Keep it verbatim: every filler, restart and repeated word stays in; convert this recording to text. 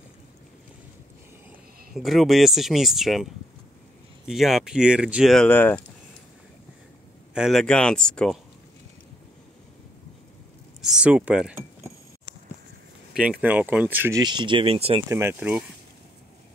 Gruby, jesteś mistrzem. Ja pierdzielę. Elegancko. Super. Piękny okoń, trzydzieści dziewięć centymetrów.